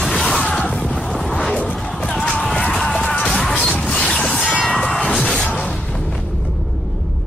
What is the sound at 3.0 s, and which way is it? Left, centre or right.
Music, centre.